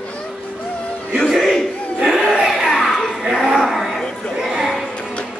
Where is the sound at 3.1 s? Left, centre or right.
Centre.